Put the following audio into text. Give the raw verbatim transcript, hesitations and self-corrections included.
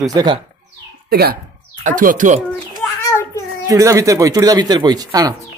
ଦେଖା ଦେଖା, ଥୁଅ ଥୁଅ, ଚୁଡ଼ି ତା ଭିତରେ ପଇଛି, ଚୁଡ଼ି ତା ଭିତରେ ପଇଛି, ଆଣ।